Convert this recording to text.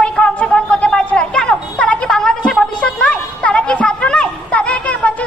পরীক্ষা অংশগ্রহণ করতে পারছে না। কেন? তারা কি বাংলাদেশের ভবিষ্যৎ নয়? তারা কি ছাত্র নয়? তাদেরকে বঞ্চিত।